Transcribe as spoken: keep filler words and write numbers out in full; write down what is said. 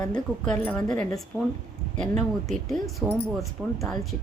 வந்து குக்கரில் வந்து ரெண்டு ஸ்பூன் எண்ணெய் ஊற்றிட்டு சோம்பு ஒரு ஸ்பூன் தாளிச்சிட்டு.